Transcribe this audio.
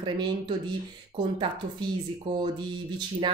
Incremento di contatto fisico, di vicinanza.